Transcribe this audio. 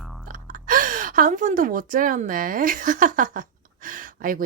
한 푼도 못 줄였네. 아이고.